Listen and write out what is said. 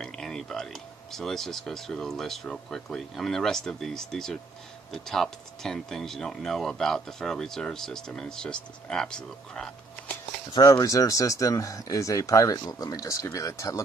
Anybody. So let's just go through the list real quickly. I mean, the rest of these are the top 10 things you don't know about the Federal Reserve System, and it's just absolute crap. The Federal Reserve System is a private, let me just give you the look.